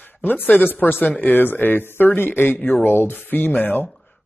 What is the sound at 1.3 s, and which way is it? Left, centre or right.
Speech, left.